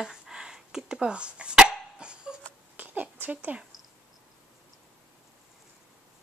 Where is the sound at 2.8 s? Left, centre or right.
Right.